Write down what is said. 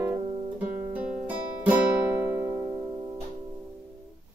(no speech)